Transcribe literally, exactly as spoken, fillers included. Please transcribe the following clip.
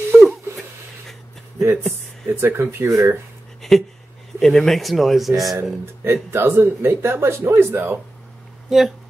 It's it's a computer. And it makes noises. And it doesn't make that much noise, though. Yeah.